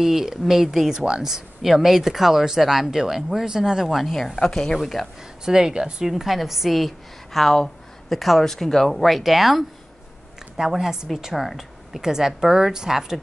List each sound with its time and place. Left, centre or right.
0.0 s speech: centre
3.9 s speech: centre
4.4 s a woman's voice: centre
5.0 s speech: centre
5.4 s speech: centre
11.3 s speech: centre